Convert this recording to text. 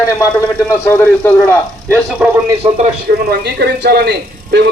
అనే మాటలు వింటున్న సోదరి సోదరుడా, యేసు ప్రభుని సొంత రక్షకులను అంగీకరించాలని ప్రేమ.